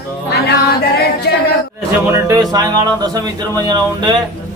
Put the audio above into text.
அநாதரட்சக முன்னிட்டு சாயங்காலம் தசமி திருமஞ்சனம் உண்டு.